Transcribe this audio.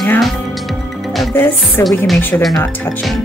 Half of this so we can make sure they're not touching.